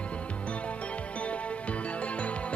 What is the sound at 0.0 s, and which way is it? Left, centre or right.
Music, left.